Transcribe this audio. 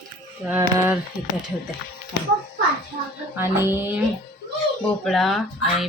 तर इथं ठेवते. आणि भोपळा आणि.